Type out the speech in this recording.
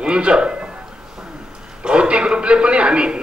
हुन्छ। भौतिक रूपले पनि हामी।